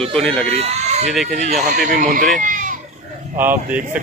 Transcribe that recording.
बिल्कुल नहीं लग रही। ये देखें जी, यहाँ पे भी मुंदरे आप देख सकते।